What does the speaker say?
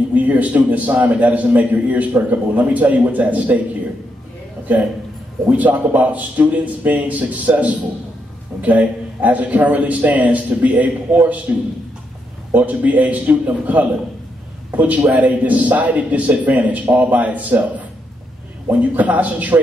We hear student assignment, that doesn't make your ears perk up. But let me tell you what's at stake here, okay? When we talk about students being successful, okay, as it currently stands, to be a poor student or to be a student of color puts you at a decided disadvantage all by itself. When you concentrate